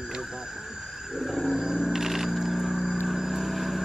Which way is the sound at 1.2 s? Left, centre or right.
Centre.